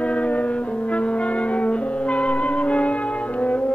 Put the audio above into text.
(no speech)